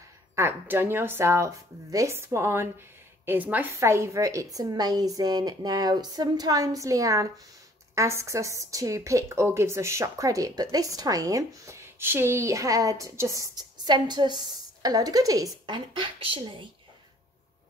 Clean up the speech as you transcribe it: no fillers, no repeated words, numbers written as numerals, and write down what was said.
Outdone Yourself. This one is my favourite. It's amazing. Now, sometimes Leanne asks us to pick or gives us shop credit, but this time she had just sent us a load of goodies, and actually